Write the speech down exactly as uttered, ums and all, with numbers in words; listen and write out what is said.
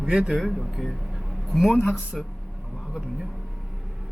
우리 애들 여기 구몬 학습 하거든요.